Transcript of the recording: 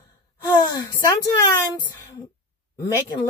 Sometimes making